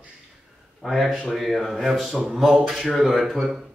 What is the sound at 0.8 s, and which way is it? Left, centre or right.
Speech, centre.